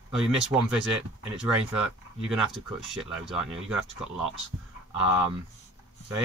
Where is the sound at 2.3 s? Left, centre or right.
Centre.